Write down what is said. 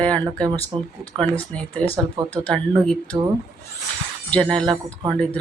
ಹಣ್ಣು ಕೈ ಮಾಡಿಸ್ಕೊಂಡು ಕೂತ್ಕೊಂಡ್ವಿ ಸ್ನೇಹಿತರೆ. ಸ್ವಲ್ಪ ಹೊತ್ತು ತಣ್ಣಗಿತ್ತು, ಜನ ಎಲ್ಲ ಕೂತ್ಕೊಂಡಿದ್ರು.